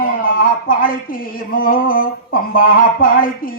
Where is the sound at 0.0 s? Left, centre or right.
Left.